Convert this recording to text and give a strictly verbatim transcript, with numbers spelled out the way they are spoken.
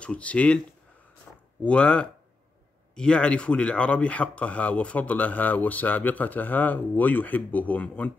Zählt. ويعرف للعرب حقها وفضلها وسابقتها ويحبهم. Und